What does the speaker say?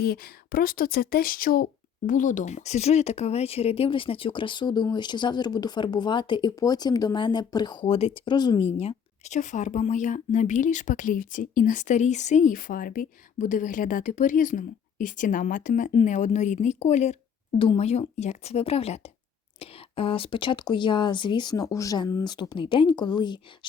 Просто це те, що було дома. Сиджу я така ввечері, дивлюсь на цю красу, думаю, що завтра буду фарбувати, і потім до мене приходить розуміння, що фарба моя на білій шпаклівці і на старій синій фарбі буде виглядати по-різному, і стіна матиме неоднорідний колір. Думаю, як це виправляти. Спочатку я, звісно, уже на наступний день, коли